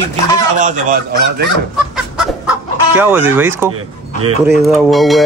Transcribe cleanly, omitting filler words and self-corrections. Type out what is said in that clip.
आवाज आवाज आवाज देख रहे हो? क्या हुआ जी भाई इसको? ये कुरेजा हुआ हुआ।